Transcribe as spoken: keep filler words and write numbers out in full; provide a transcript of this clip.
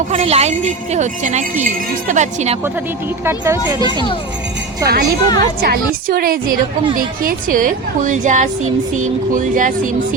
ওখানে লাইন দিতে হচ্ছে নাকি বুঝতে পারছি না, কোথা দিয়ে টিকিট কাটতে হবে সেটা দেখে নি। আলিবাবার চাল্লিশ চোরে যেরকম দেখিয়েছে, খুলজা সিম সিম খুলজা সিম সিম।